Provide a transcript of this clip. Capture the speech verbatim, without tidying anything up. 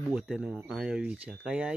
Boat, you know, and you reach here. 'Cause you